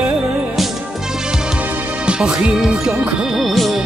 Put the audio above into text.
Ախ իմ կյանքը։